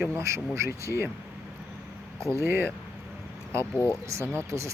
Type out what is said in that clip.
В нашому житті, коли або занадто.